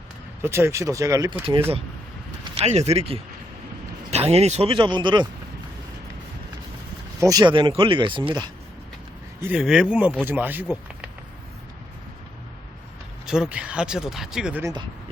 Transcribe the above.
저 차 역시도 제가 리프팅해서 알려드릴게요. 당연히 소비자분들은 보셔야 되는 권리가 있습니다. 이래 외부만 보지 마시고 저렇게 하체도 다 찍어드린다.